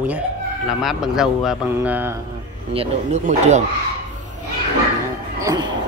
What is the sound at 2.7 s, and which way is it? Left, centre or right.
Speech, centre.